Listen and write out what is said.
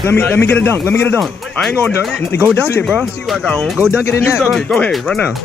Let me get a dunk. Let me get a dunk. I ain't going to dunk it. Go dunk it, bro. See what I got on. Go dunk it in that, bro. Dunk it. Go ahead, right now.